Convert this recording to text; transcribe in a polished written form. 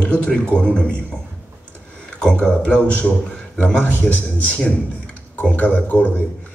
El otro y con uno mismo. Con cada aplauso, la magia se enciende. Con cada acorde,